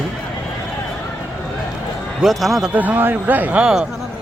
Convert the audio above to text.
পুরো থানা, তাতে থানা ওটাই। হ্যাঁ।